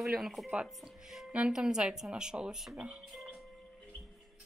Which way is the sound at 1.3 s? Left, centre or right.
Centre.